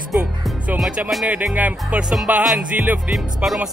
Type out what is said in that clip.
Facebook. So macam mana dengan persembahan Zilove di separuh masa?